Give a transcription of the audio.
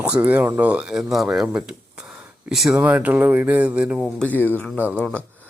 അർഹതയുണ്ടോ എന്നറിയാൻ പറ്റും. വിശദമായിട്ടുള്ള വീഡിയോ ഇതിനു മുമ്പ് ചെയ്തിട്ടുണ്ട്. അതുകൊണ്ട്.